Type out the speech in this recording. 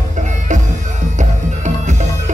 (no speech)